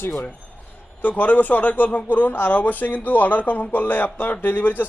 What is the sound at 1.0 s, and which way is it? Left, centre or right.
Speech, left.